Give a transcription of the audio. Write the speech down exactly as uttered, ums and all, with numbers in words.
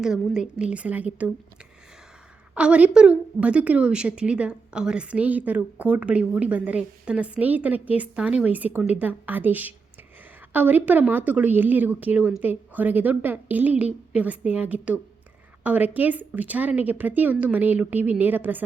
ಮುಂದೆ ನಿಲ್ಲಿಸಲಾಗಿತ್ತು. ಅವರಿಬ್ಬರು ಬದುಕಿರುವ ವಿಷಯ ತಿಳಿದ ಅವರ ಸ್ನೇಹಿತರು ಕೋರ್ಟ್ ಬಳಿ ಓಡಿ ಬಂದರೆ ತನ್ನ ಸ್ನೇಹಿತನ ಕೇಸ್ ತಾನೇ ವಹಿಸಿಕೊಂಡಿದ್ದ ಆದೇಶ್. ಅವರಿಬ್ಬರ ಮಾತುಗಳು ಎಲ್ಲರಿಗೂ ಕೇಳುವಂತೆ ಹೊರಗೆ ದೊಡ್ಡ ಎಲ್ಇಡಿ ವ್ಯವಸ್ಥೆಯಾಗಿತ್ತು. ಅವರ ಕೇಸ್ ವಿಚಾರಣೆಗೆ ಪ್ರತಿಯೊಂದು ಮನೆಯಲ್ಲೂ ಟಿವಿ ನೇರ ಪ್ರಸಾರ.